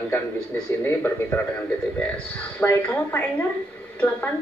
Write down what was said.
Bisnis ini bermitra dengan BTPS. Baik, kalau Pak Enggar 8